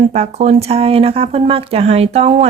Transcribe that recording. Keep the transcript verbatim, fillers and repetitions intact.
ประโคนชัยนะคะ เพิ่นมักจะให้ต้องวด